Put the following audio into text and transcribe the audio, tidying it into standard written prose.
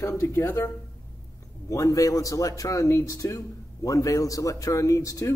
Come together, one valence electron needs two, one valence electron needs two.